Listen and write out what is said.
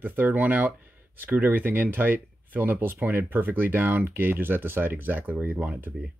The third one out, screwed everything in tight, fill nipples pointed perfectly down, gauge is at the side exactly where you'd want it to be.